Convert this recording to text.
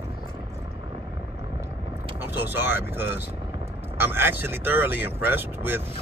I'm so sorry because I'm actually thoroughly impressed with